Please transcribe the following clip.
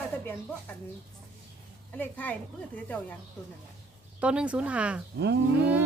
ทะเบียนบ่อันเลขท้ายมือถือเจ้าหยังตัวนั่นแหละ ตัว105 อืม